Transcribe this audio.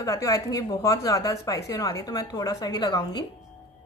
बताती हूँ, I think ये बहुत ज़्यादा स्पाइसी होने वाली है, तो मैं थोड़ा सा ही लगाऊंगी।